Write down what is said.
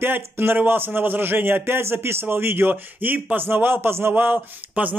Опять нарывался на возражение, опять записывал видео и познавал, познавал, познавал.